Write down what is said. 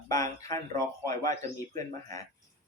บางท่านรอคอยว่าจะมีเพื่อนมาหา